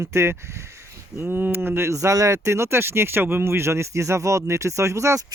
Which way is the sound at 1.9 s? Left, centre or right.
Right.